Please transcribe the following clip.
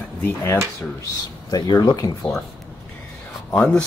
the answers that you're looking for. On the